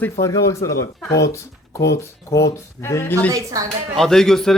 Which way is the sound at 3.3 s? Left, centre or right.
Right.